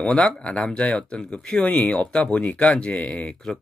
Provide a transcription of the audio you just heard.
워낙 남자의 어떤 그 표현이 없다 보니까 이제 그렇게.